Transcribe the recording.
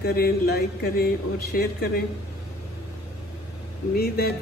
करें, लाइक करें और शेयर करें। उम्मीद है।